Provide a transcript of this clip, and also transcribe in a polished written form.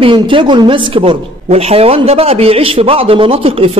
بينتجوا المسك برضه. والحيوان ده بقى بيعيش في بعض مناطق.